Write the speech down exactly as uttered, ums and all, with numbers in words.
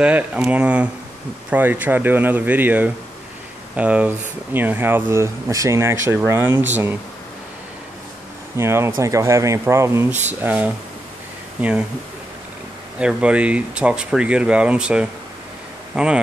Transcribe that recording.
That I'm gonna probably try to do another video of, you know, how the machine actually runs, and you know, I don't think I'll have any problems. Uh, you know, everybody talks pretty good about them, so I don't know.